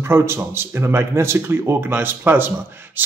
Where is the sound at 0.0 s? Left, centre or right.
Right.